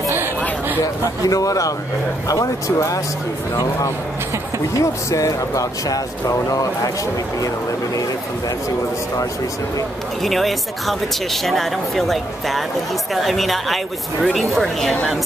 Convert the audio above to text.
Yeah, you know what? I wanted to ask you, were you upset about Chaz Bono actually being eliminated from Dancing with the Stars recently? You know, it's a competition. I don't feel like bad that he's got. I mean, I was rooting for him. I'm